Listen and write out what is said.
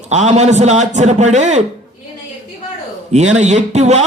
ఆ మనుషులు ఆశ్చర్యపడి ఈయన ఎట్టివాడు? ఈయన ఎట్టివాడు?